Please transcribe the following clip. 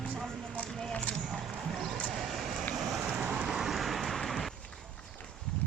Sa kami na mabiyaya.